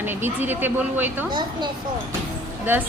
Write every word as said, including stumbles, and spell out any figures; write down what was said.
અને બીજી રીતે બોલવું હોય તો? દસ ને સો. દસ.